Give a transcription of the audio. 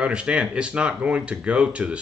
Understand, it's not going to go to the